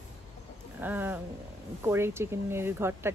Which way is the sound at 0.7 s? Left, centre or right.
Centre.